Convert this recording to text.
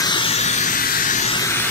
(no speech)